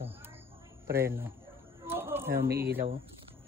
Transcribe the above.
Preno. Ayun, may ilaw.